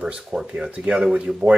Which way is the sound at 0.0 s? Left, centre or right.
Centre.